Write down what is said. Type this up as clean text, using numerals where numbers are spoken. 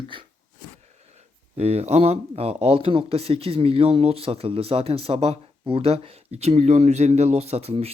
Ama 6.8 milyon lot satıldı. Zaten sabah burada 2 milyonun üzerinde lot satılmış.